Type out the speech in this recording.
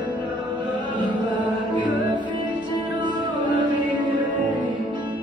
You are perfect in all of your ways.